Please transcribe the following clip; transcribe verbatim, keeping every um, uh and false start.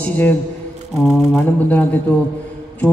시즌 어, 많은 분들한테 또 좋은.